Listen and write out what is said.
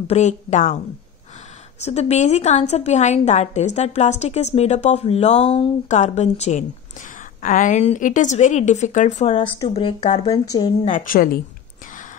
Break down? So the basic answer behind that is that plastic is made up of long carbon chain, and it is very difficult for us to break carbon chain naturally.